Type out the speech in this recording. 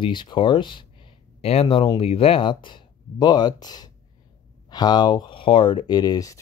These cars. And not only that, but how hard it is.